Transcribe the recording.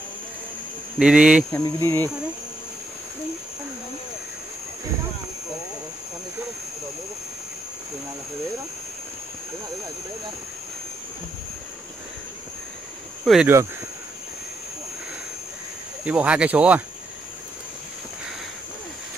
Đi đi, em đi đi đi. Đường này là phải bế đó. Đứng lại tôi bế nha. Ui, đường. Đi bộ 2 cây số à.